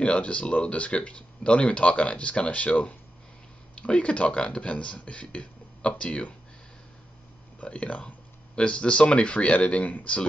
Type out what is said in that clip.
You know, just a little description. Don't even talk on it. Just kind of show. Well, you could talk on it. Depends if up to you. But you know, there's so many free editing solutions.